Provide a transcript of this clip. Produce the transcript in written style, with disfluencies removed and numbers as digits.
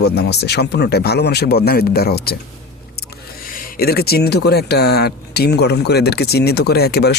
বদনাম হচ্ছে, সম্পূর্ণটাই ভালো মানুষের বদনাম এদের দ্বারা হচ্ছে। এদেরকে চিহ্নিত করে একটা টিম গঠন করে এদেরকে চিহ্নিত করে একেবারে।